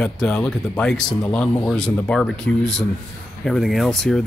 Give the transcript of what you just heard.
But look at the bikes and the lawnmowers and the barbecues and everything else here.